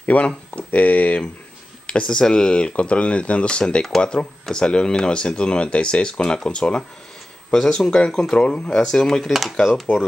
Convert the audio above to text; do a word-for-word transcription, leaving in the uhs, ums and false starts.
Y bueno, eh, este es el control de Nintendo sesenta y cuatro que salió en mil novecientos noventa y seis con la consola. Pues es un gran control, ha sido muy criticado por